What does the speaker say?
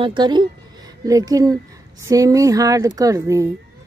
करें, लेकिन semi hard कर दें।